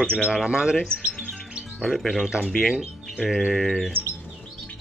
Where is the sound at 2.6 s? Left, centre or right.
Centre.